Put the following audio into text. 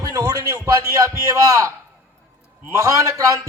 હુડની ઉપાધિ આપી એવા મહાન ક્રાંતિ.